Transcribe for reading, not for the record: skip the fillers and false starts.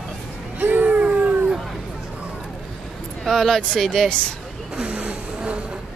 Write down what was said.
Oh, I like to see this.